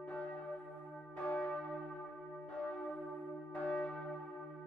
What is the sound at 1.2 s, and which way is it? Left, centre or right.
Church bell, left.